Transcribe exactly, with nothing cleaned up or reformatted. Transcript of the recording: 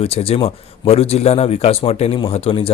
છે, જેમાં ભરૂચ જિલ્લાના વિકાસ માટેની મહત્વની.